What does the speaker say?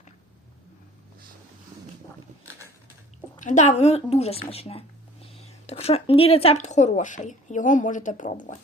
Да, воно дуже смачне. Так що мій рецепт хороший, його можете пробувати.